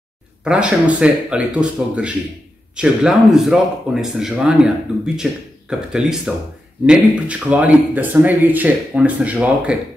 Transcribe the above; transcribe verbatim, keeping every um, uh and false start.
Vprašajmo se, ali to sploh drži. Če je glavni vzrok onesnaževanja dobiček kapitalistov, ne bi pričakovali, da so največje onesnaževalke.